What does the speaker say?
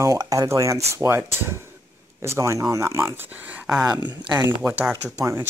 At a glance what is going on that month, and what doctor appointments.